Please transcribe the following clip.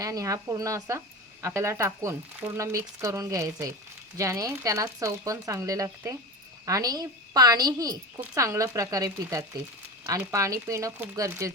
आणि हा पूर्ण असा आपल्याला टाकून पूर्ण मिक्स करून घ्यायचं आहे, ज्याने त्यांना चव पण चांगले लागते आणि पाणीही खूप चांगल्या प्रकारे पितात ते. आणि पाणी पिणं खूप गरजेचं.